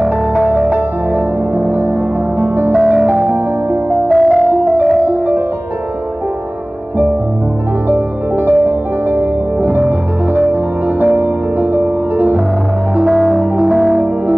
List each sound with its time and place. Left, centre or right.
0.7 s music: right
4.1 s music: centre
4.5 s music: right
7.9 s music: right
13.1 s music: centre